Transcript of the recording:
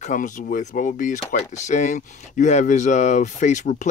Comes with Bumblebee is quite the same. You have his face replacement.